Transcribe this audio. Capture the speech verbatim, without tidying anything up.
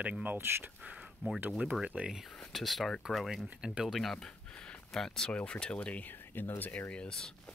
Getting mulched more deliberately to start growing and building up that soil fertility in those areas.